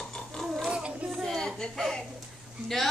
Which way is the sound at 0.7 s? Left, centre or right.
Right.